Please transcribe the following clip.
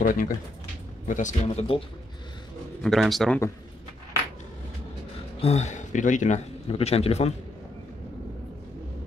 Аккуратненько вытаскиваем этот болт, убираем в сторонку. Предварительно выключаем телефон.